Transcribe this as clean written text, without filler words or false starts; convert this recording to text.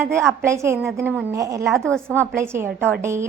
അത് അപ്ലൈ ചെയ്യുന്നതിന് മുന്നേ എല്ലാ ദിവസവും അപ്ലൈ ചെയ്യാം കേട്ടോ. ഡെയിലി.